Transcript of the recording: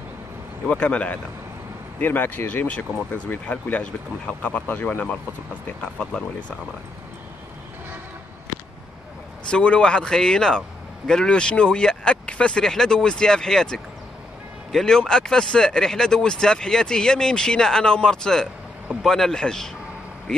ايوا كما العادة دير معاك شي j'aime شي commentaire زوين بحالك، ولا عجبتكم الحلقة بارطاجيوها مع الخوت والأصدقاء فضلا وليس امرا. سولوا واحد خينا قالوا له شنو هي اكفس رحله دوزتيها في حياتك؟ قال لهم اكفس رحله دوزتها في حياتي هي ما مشينا أنا ومرت بانا للحج.